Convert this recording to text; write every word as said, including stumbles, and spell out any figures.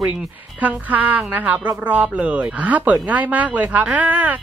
ปริงข้างๆนะครับ รอบๆเลยอ่าเปิดง่ายมากเลยครับอ่า